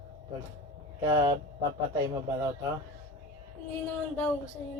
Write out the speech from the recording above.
Pagka papatay mo ba raw to? Hindi naman daw gusto niya.